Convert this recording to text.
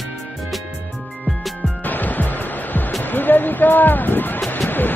Judanica!